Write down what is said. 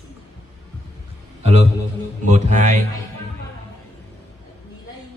Alo, 1 2.